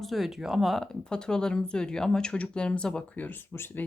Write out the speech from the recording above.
Ödüyor ama faturalarımızı ödüyor ama çocuklarımıza bakıyoruz bu.